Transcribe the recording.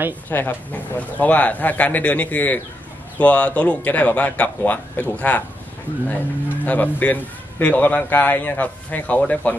ใช่ครับไม่ควรเพราะว่าถ้าการได้เดินนี่คือ ตัวลูกจะได้แบบว่ากลับหัวไปถูกท่า ใช่ถ้าแบบเดินออกกำลังกายเงี้ยครับให้เขาได้ผ่อน